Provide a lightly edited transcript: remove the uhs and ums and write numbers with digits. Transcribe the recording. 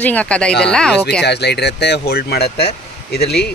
Charging ಹಾಕದ ಇದೆಲ್ಲ? Okay. Charge light ಇರುತ್ತೆ, ಹೋಲ್ಡ್ ಮಾಡುತ್ತೆ. ಇದರಲ್ಲಿ.